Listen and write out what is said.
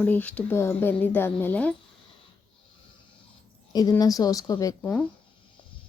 ನೋಡಿ, ಇಷ್ಟು ಬೆಂದಿದ್ದಾದಮೇಲೆ ಇದನ್ನು ಸೋಸ್ಕೋಬೇಕು.